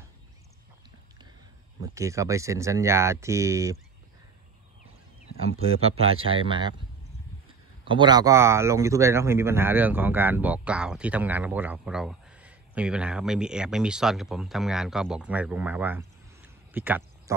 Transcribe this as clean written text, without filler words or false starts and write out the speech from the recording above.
เมื่อกี้ก็ไปเซ็นสัญญาที่ อำเภอพระพลาชัยมาครับ ของพวกเราก็ลง YouTube ได้นะไม่มีปัญหาเรื่องของการบอกกล่าวที่ทำงานของพวกเราไม่มีปัญหาครับไม่มีแอบไม่มีซ่อนครับผมทำงานก็บอกตรงไปตรงมาว่า พิกัดต